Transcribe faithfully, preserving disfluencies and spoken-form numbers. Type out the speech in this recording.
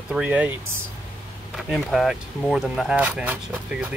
three eighths impact more than the half inch. I figured